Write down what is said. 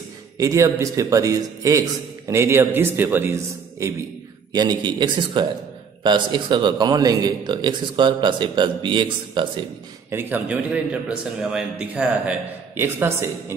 Area of this paper is x and area of this paper is AB, यानी कि x square plus x का common लेंगे तो x square plus a plus b x plus a b, यानी कि हम geometrical interpolation में हमें दिखाया है x plus a।